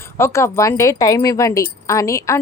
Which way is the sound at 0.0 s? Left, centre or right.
Centre.